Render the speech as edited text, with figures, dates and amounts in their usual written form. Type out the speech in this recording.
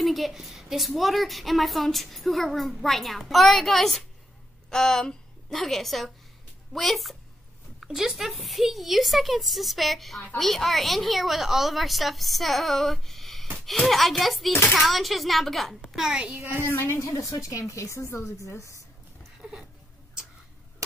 Gonna get this water and my phone to her room right now. All right, guys. Okay, so with just a few seconds to spare, we are in here with all of our stuff, so I guess the challenge has now begun. All right, you guys. And then my Nintendo Switch game cases, those exist.